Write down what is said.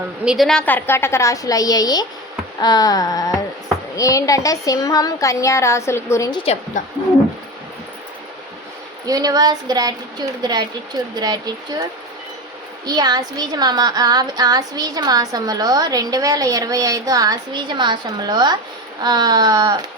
మిథున, కర్కాటక రాశులు అయ్యాయి. ఏంటంటే సింహం, కన్యా రాశుల గురించి చెప్తాం. Universe, gratitude, gratitude, gratitude. ఈ ఆశ్వీజ మాసములో, 2025 ఆశ్వీజ మాసంలో.